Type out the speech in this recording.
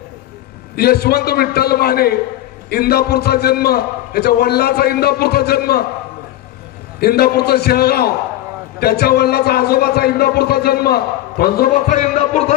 यशवंत विठ्ठल माने, इंदापूरचा जन्म, याच्या वडिलाचा इंदापूरचा जन्म, इंदापूरचा शेळगाव, त्याच्या वडिलाचा आजोबाचा इंदापूरचा जन्म, पंजोबाचा इंदापूरचा.